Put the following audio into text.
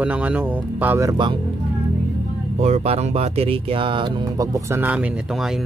Ng ano, power bank or parang battery. Kaya nung pagbuksan namin, ito nga yung